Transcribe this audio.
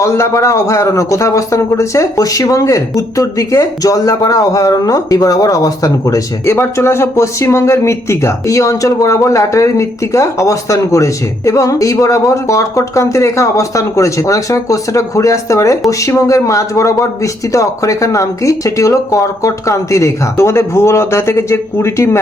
জলদাপাড়া অভয়ারণ্য কোথায় অবস্থান করেছে? পশ্চিমবঙ্গের উত্তর দিকে জলদাপাড়া অভয়ারণ্য এই বরাবর অবস্থান করেছে। এবার চলে আসো পশ্চিমবঙ্গের মৃত্তিকা। এই অঞ্চল বরাবর ল্যাটেরাইট মৃত্তিকা অবস্থান করেছে এবং এই বরাবর কর্কটক্রান্তি রেখা অবস্থান করেছে। অনেক সময় কোশ্চেনটা ঘুরে আসতে পারে, পশ্চিমবঙ্গের মাঝ বরাবর বিস্তৃত অক্ষরেখার নাম কি? সেটি হলো কর্কটক্রান্তি রেখা। তোমাদের ভূগোল অধ্যায় থেকে যে 20টি